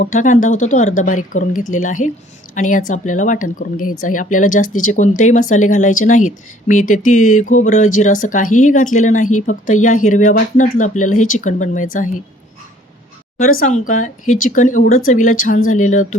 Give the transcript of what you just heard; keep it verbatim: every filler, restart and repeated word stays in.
मोठा कांदा होता तो अर्धा बारीक करून घेतलेला आहे आणि याचं आपल्याला वाटण करून घ्यायचं आहे. आपल्याला जास्तीचे कोणतेही मसाले घालायचे नाहीत. मी इथे तीळ, खोबरं, जिरं असं काहीही घातलेलं नाही. फक्त या हिरव्या वाटणातलं आपल्याला हे चिकन बनवायचं आहे. खरं सांगू का, हे चिकन एवढं चवीला छान झालेलं.